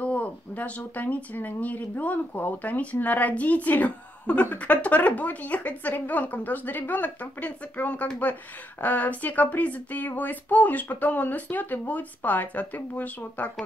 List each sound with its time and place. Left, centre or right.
0.0 s speech: centre